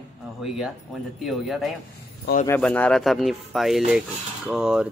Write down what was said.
हो ही गया, 1:30 हो गया टाइम। और मैं बना रहा था अपनी फ़ाइल एक और।